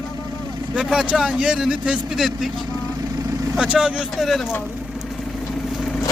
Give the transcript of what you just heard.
Ve kaçağın yerini tespit ettik. Kaçağı gösterelim abi.